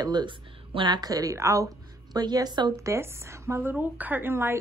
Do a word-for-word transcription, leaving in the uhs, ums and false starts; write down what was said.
Looks when I cut it off. But yeah, so that's my little curtain light.